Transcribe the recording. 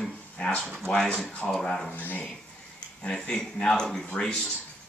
Ask, why isn't Colorado in the name? And I think now that we've raced